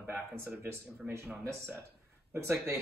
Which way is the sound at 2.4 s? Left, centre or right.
Right.